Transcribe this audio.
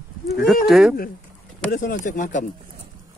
Gede. Udah sono cek makam.